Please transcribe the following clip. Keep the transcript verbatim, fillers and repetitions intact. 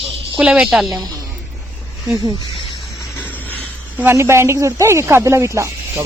కులబెట్టాలేమో. ఇవన్నీ బైండింగ్ చుడితే ఇక కదులవి ఇట్లా.